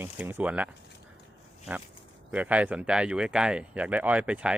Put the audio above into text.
ถึงสวนแล้ว นะครับเผื่อใครสนใจอยู่ใกล้ๆอยากได้อ้อยไปใช้